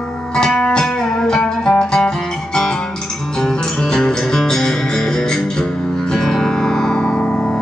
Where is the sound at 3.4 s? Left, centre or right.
Centre.